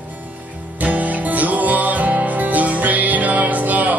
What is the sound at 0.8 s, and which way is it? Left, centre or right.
Music, right.